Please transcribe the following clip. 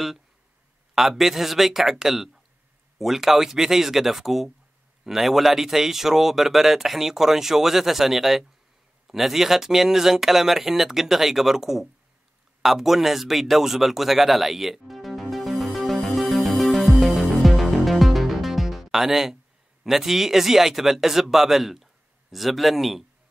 ኣብ ቤት ህዝበይ ክዕቅል ውልቃዊት ቤተይ ዝገደፍኩ፣ ናይ ወላዲተይ ሽሮ፣ በርበረ፣ ጥሕኒ፣ ኮረንሾ ወዘተ ሰኒቐ፣ ነቲ ኸጥምየኒ ዘንቀለ መሪሕነት ግዲ ኸይገበርኩ ኣብ ጎኒ ህዝበይ ደው ዝበልኩ ተጋዳላይ እየ። ኣነ ነቲ እዚ ኣይትበል እዚ እባ በል ዝብለኒ።